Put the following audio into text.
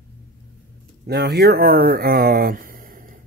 Now here are